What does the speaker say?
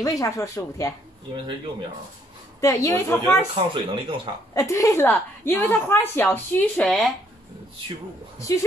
你为啥说15天？因为它是幼苗。对，因为它花抗水能力更差。对了，因为它花小，需水，去不住。需水。